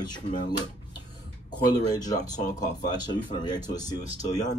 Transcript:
Man, look. Coi Leray dropped a song called Flash. So we finna react to it, see what's still. Y'all.